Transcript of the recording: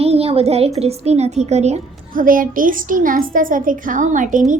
અહીંયા વધારે ક્રિસ્પી નથી કર્યા. હવે આ ટેસ્ટી નાસ્તા સાથે ખાવા માટેની.